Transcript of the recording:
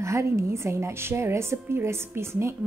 Hari ni saya nak share resepi-resepi snack.